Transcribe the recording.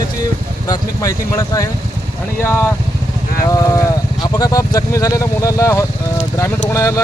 याची प्राथमिक माहिती मिळत आहे आणि या अपघातात जखमी झालेल्या मुलाला ग्रामीण रुग्णालयाला.